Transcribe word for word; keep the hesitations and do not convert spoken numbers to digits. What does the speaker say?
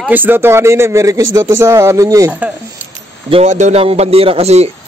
Request daw to kanina, may request daw to sa ano niya eh. Gawa daw ng bandera kasi.